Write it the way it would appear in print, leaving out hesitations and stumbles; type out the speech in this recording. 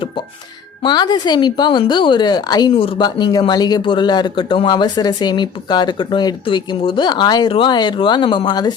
இருப்போம். மாத சேமிப்பாக வந்து ஒரு 500 ரூபாய் நீங்கள் மளிகை பொருளாக இருக்கட்டும், அவசர சேமிப்புக்காக இருக்கட்டும் எடுத்து வைக்கும்போது 1000 ரூபா 1000 ரூபா நம்ம மாத